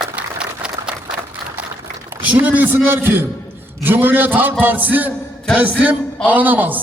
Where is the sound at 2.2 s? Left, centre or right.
Right.